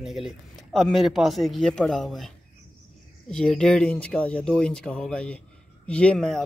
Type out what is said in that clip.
के लिए। अब मेरे पास एक ये पड़ा हुआ है, ये 1.5 इंच का या 2 इंच का होगा। ये मैं।